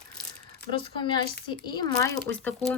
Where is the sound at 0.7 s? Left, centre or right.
Centre.